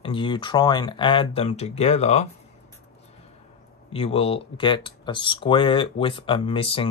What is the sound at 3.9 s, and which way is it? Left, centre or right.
Speech, centre.